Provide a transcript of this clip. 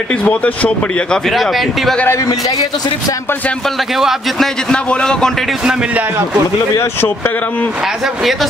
बहुत है, शॉप बड़ी है काफी। पैंटी वगैरह भी मिल जाएगी। ये तो सिर्फ सैंपल सैंपल रखे हुए, आप जितना ही जितना बोलोगे क्वांटिटी उतना मिल जाएगा आपको। मतलब भैया शॉप पे अगर हम ऐसा, ये तो।